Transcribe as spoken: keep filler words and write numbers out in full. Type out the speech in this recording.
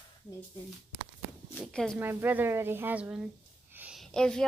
Nathan. Because my brother already has one. If you